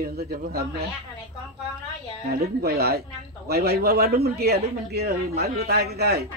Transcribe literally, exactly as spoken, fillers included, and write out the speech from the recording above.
Tôi chụp cái hình nè. Con mẹ này con con đó giờ. À, đứng quay lại. Quay quay quay quay đứng bên kia, đứng bên kia mở cửa tay cái coi.